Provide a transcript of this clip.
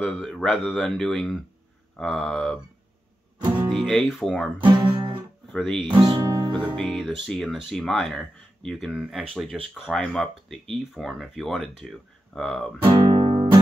Rather than doing the A form for these, for the B, the C, and the C minor, you can actually just climb up the E form if you wanted to.